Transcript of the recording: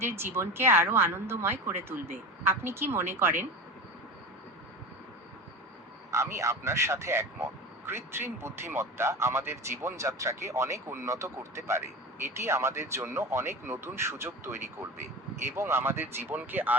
জীবনকে আরও আনন্দময় করে তুলবে। আপনি কি মনে করেন? আমি আপনার সাথে একমত। কৃত্রিম বুদ্ধিমত্তা আমাদের জীবনযাত্রাকে অনেক উন্নত করতে পারে। এটি আমাদের জন্য অনেক নতুন সুযোগ তৈরি করবে এবং আমাদের জীবনকে।